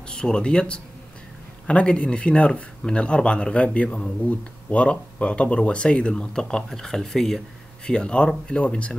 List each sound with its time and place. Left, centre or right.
0.1 s speech: centre